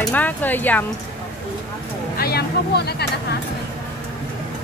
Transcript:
มากเลยยำ อายำข้าวโพดแล้วกันนะคะ